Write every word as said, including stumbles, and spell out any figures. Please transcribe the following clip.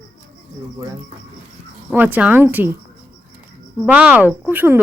ও আচ্ছা, আংটি। বাও, খুব সুন্দর।